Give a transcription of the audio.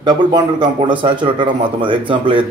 Double bonded காம்பவுண்டை சேச்சுரேட்டடாக மாற்றும் போது, example.